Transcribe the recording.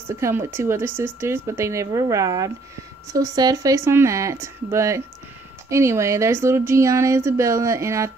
To come with two other sisters, but they never arrived. So sad face on that. But anyway, there's little Gianna Isabella, and I